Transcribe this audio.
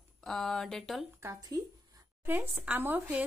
Dettol କାଫି। Friends, ଆମ face.